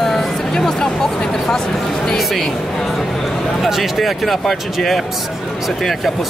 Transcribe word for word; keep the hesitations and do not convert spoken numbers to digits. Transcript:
Você podia mostrar um pouco da interface do que tem? Sim. A gente tem aqui na parte de apps, você tem aqui a possibilidade.